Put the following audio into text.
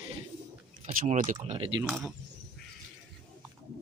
Facciamolo decollare di nuovo.